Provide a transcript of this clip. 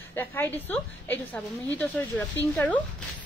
দেখাই দিছো। এইটো চাব, মিহি টচৰ যোৰা, পিংক আৰু।